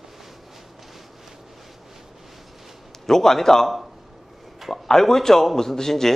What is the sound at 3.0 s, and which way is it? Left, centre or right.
Speech, centre.